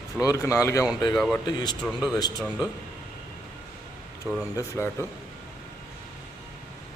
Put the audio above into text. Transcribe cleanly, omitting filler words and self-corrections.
ఫ్లోర్కి నాలుగే ఉంటాయి కాబట్టి ఈస్ట్ రెండు, వెస్ట్ రెండు. చూడండి ఫ్లాటు.